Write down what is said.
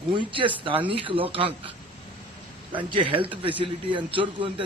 गोंयचे स्थानीक लोकांक तांचे हेल्थ फेसिलिटी आनी चड करून.